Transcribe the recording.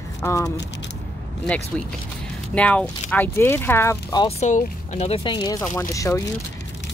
Next week. Now, I did have also another thing is I wanted to show you.